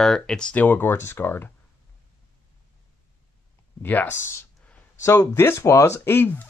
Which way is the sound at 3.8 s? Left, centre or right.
Left.